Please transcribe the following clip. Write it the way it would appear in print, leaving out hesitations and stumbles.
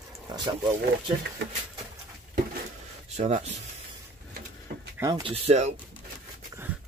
That's that well watered. So that's how to sow.